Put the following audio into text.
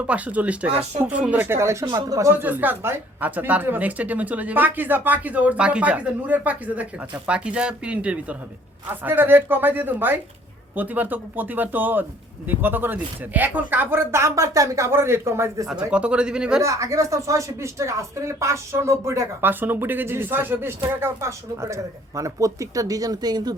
540 টাকা। খুব সুন্দর একটা কালেকশন, মাত্র 540। কাজ ভাই। আচ্ছা, তার নেক্সট আইটেমে চলে যাবে। পাকিজা, পাকিজা, অরিজিনাল পাকিজা। পাকিজা, নূরের পাকিজা দেখেন। আচ্ছা, পাকিজা প্রিন্টের ভিতর হবে। আজকে এটা রেট কমাই দিয়ে দিম ভাই। প্রতিবার তো কত করে দিচ্ছেন? এখন কাপড়ের দাম বাড়তে আমি কাপড়ের রেট কমাই দিতেছি। ভাই। কত করে দিবেন এবার? এটা আগে বেচতাম 620 টাকা, আজকে নিলে 590 টাকা। 590 টাকা দিয়ে দিচ্ছেন। 620 টাকার কাপড় 590 টাকা দেখেন। মানে প্রত্যেকটা ডিজাইনতে কিন্তু।